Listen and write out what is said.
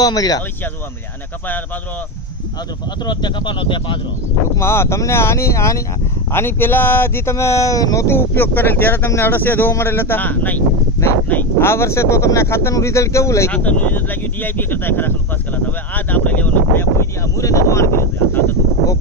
મળ્યા. અળસિયા જોવા મળ્યા અને કપા પાદરો અતરો તે કપાનો તે પાદરો. ટૂંકમાં હા, તમને આની આની આની પેલા જે તમે નહોતું ઉપયોગ કરેલ ત્યારે તમને અળસિયા જોવા મળેલ હતા? ના, નહીં. નહીં. નહીં. આ વર્ષે તો તમને ખાતરનું રિઝલ્ટ કેવું લાગ્યું? ખાતરનું રિઝલ્ટ લાગ્યું ડીઆઈપી કરતા ખરેખર ફર્સ્ટ ક્લાસ. હવે આ જ આપણે લેવાનું. કોઈ દી આ મુહૂર્ત જ વાણ કર્યું છે આ ખાતરનું.